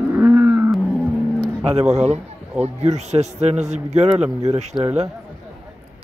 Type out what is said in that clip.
Hadi bakalım. O gür seslerinizi bir görelim güreşlerle.